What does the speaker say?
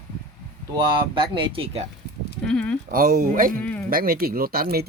ตัว Black Magic อ่ะ อือหือ เอาเอ้ย Black Magic Lotus Magic.